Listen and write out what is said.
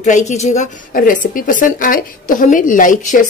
Try कीजिएगा और recipe पसंद आए तो हमें लाइक, शेयर।